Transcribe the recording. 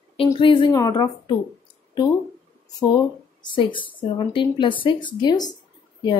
Increasing order of 2. 2, 4, 6. 17 plus 6 gives, yes.